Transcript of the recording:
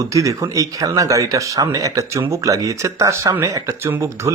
বুদ্ধি দেখুন, এই খেলনা গাড়িটার সামনে একটা চুম্বক লাগিয়েছে, তার সামনে একটা চুম্বক ধরলে।